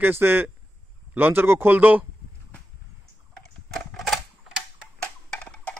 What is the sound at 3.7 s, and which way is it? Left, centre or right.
Typewriter, centre.